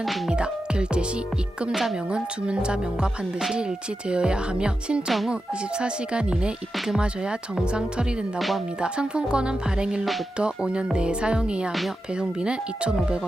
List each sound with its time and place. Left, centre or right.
0.3 s speech: right
1.7 s speech: centre
2.0 s speech: right
6.7 s speech: centre
7.0 s speech: right
8.4 s speech: centre
8.8 s speech: right